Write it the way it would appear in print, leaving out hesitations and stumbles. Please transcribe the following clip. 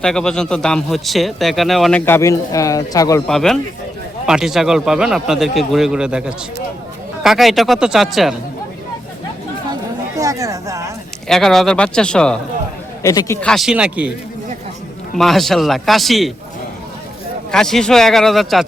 টাকা পর্যন্ত দাম হচ্ছে। তো এখানে অনেক গাভীন ছাগল পাবেন, পাটি ছাগল পাবেন। আপনাদেরকে ঘুরে ঘুরে দেখাচ্ছি। কাকা, এটা কত চাচ্ছেন? 11,000 বাচ্চা সহ। এটা কি খাসি নাকি? মাশাল্লাহ, খাসি। খাসি সহ 11,000।